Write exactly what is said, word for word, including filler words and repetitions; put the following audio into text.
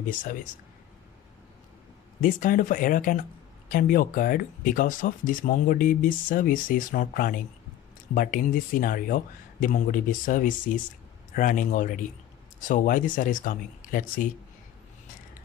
Service. This kind of error can, can be occurred because of this MongoDB service is not running. But in this scenario, the MongoDB service is running already. So why this error is coming? Let's see.